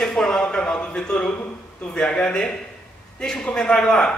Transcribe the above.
Se for lá no canal do Vitor Hugo, do VHD, deixa um comentário lá.